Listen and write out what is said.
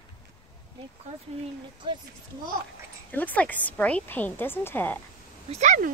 Because it's locked. It looks like spray paint, doesn't it? What's that?